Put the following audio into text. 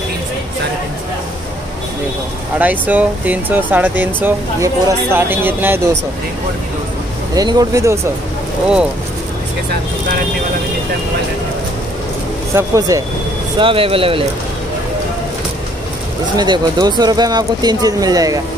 300, 350। देखो 250, 300, 350, ये पूरा स्टार्टिंग जितना है 200। रेनकोट भी 200। रेनकोट भी 200। ओ इसके साथ जूता रखने वाला भी मिलता है, मोबाइल रखने वाला, सब कुछ है, सब अवेलेबल है। इसमें देखो 200 रुपये में आपको 3 चीज़ मिल जाएगा।